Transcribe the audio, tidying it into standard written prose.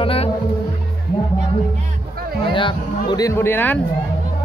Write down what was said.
Banyak budin-budinan.